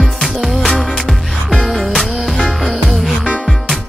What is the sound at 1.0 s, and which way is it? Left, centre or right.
Music, centre.